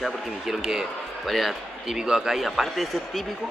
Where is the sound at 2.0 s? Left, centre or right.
Centre.